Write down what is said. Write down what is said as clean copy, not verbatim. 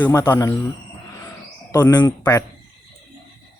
ซื้อมาตอนนั้น ต้นหนึ่ง